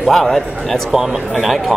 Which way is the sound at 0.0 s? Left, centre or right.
Centre.